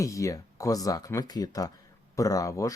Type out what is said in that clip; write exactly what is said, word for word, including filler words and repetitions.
Є козак Микита. Право.